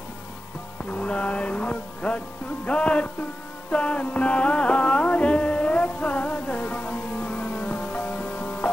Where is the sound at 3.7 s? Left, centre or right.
Left.